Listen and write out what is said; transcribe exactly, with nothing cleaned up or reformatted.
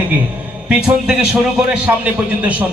থেকে পিছন থেকে শুরু করে সামনে পর্যন্ত।